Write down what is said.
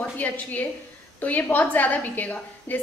बहुत ही अच्छी है, तो ये बहुत ज़्यादा बिकेगा। जैसे।